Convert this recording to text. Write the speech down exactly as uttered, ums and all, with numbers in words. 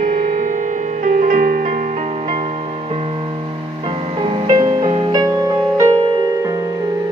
(no speech)